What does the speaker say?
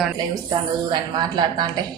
అట్లా చూస్తాను చూడండి మాట్లాడుతా అంటే.